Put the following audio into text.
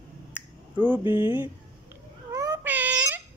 Ruby.